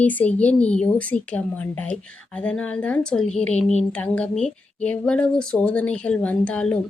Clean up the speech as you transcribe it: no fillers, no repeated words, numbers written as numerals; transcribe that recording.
செய்ய நீ யோசிக்க மாட்டாய். அதனால்தான் சொல்கிறேன் என் தங்கமே, எவ்வளவு சோதனைகள் வந்தாலும்.